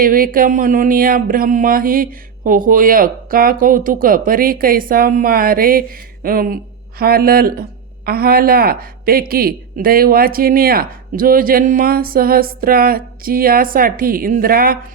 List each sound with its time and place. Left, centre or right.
0.0 s speech: right